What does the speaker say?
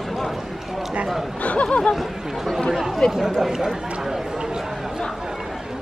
来，这挺。